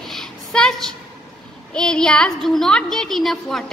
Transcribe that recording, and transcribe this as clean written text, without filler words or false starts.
Such areas do not get enough water.